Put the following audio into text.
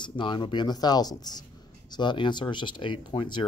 9 will be in the thousandths. So that answer is just 8.0.